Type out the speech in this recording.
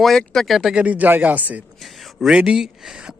কয়েকটা ক্যাটাগরির জায়গা আছে, রেডি,